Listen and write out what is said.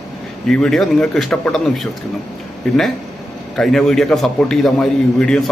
ഈ വീഡിയോ നിങ്ങൾക്ക് ഇഷ്ടപ്പെട്ടെന്ന് വിശ്വസിക്കുന്നു. പിന്നെ കഴിഞ്ഞ വീഡിയോ ഒക്കെ സപ്പോർട്ട് ചെയ്ത മാതിരി ഈ വീഡിയോ.